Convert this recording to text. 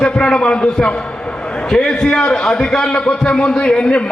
చెప్పినాడో మనం చూసాం. కేసీఆర్ అధికారంలోకి వచ్చే ముందు ఎన్ని